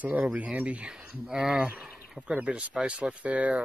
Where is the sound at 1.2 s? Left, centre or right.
Centre.